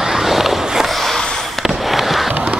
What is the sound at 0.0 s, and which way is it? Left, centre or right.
Fireworks, centre.